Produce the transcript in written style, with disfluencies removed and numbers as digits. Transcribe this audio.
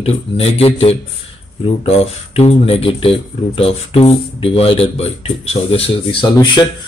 To negative root of 2 negative root of 2 divided by 2. So this is the solution.